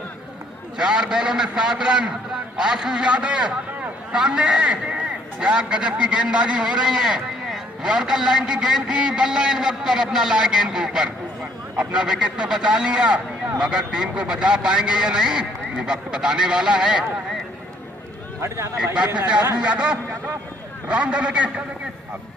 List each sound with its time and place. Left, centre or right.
0.7 s a man's voice: centre
19.0 s a man's voice: centre